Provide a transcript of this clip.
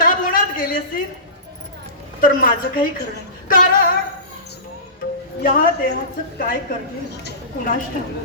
त्या भुवनात गेली असतील तर माझं काही खरं नाही, कारण या देहाचं काय करते कुणास ठाऊक.